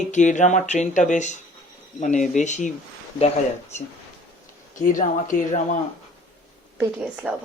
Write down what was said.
K drama ট্রেন্ডটা বেশ মানে বেশি দেখা যাচ্ছে। K drama, K drama. BTS love.